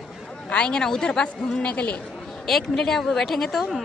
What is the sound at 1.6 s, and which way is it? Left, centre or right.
Speech, left.